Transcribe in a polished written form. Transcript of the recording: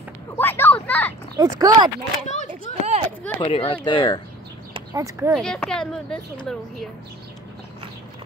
What? No, it's not. It's good, man. No, it's good. It's good. Put it right there. That's good. You just gotta move this a little here.